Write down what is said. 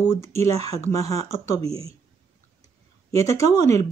إلى حجمها الطبيعي. يتكون.